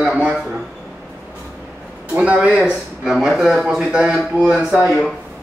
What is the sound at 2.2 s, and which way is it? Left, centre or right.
Speech, centre.